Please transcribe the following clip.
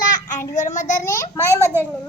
And your mother name? My mother name.